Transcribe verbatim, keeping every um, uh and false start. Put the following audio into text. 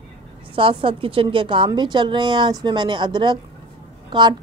साथ साथ किचन के काम भी चल रहे हैं। इसमें मैंने अदरक काट।